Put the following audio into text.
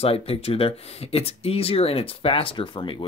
Picture there. It's easier and it's faster for me.